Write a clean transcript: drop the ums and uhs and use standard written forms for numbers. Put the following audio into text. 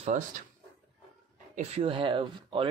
First, if you have already